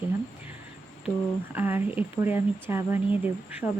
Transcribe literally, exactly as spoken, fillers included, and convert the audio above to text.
তো আর এরপরে আমি চা বানিয়ে দেবো সব।